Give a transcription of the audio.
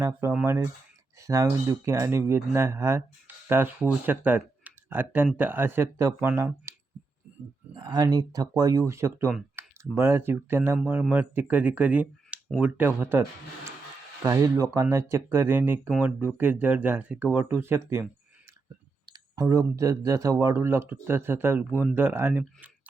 प्रमाणे स्नायुदुखी आणि वेदना हा त्रास होऊ शकतात. अत्यंत अशक्तपणा आणि थकवा येऊ शकतो. बऱ्याच व्यक्तींना मळमळते, कधीकधी उलट्या होतात. काही लोकांना चक्कर येणे किंवा डोके जड झाल्यासारखे वाटू शकते. रोग जसजसा वाढू लागतो तसतसा गोंधळ आणि.